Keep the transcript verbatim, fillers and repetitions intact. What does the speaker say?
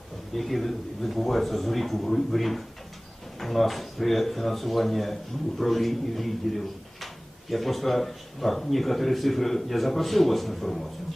Які відбуваються з року в рік у нас при фінансуванні управлінь і відділів. Я просто так, некоторые цифры я запросив у вас інформацію.